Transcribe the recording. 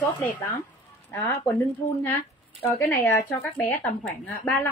Xốp đẹp lắm. Đó, quần lưng thun ha. Rồi cái này cho các bé tầm khoảng 35.